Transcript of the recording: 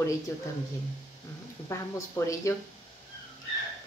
Ello también. Vamos por ello.